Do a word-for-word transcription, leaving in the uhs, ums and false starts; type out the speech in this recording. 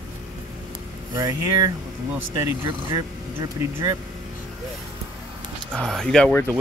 Right here with a little steady drip, drip, drippity drip. Uh, you got words of